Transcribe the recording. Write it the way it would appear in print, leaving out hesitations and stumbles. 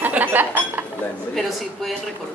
Pero sí pueden recordar.